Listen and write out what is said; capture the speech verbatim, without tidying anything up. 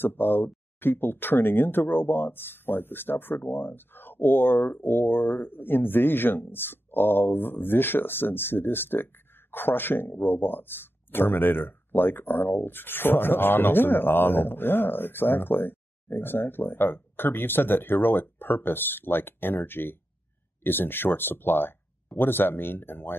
About people turning into robots, like the Stepford Wives, or, or invasions of vicious and sadistic, crushing robots. Terminator. Like Arnold Schwarzenegger. Arnold. Yeah, Arnold. Yeah, exactly. Exactly. Uh, Kirby, you've said that heroic purpose, like energy, is in short supply. What does that mean, and why